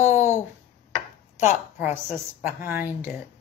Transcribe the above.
Whole thought process behind it.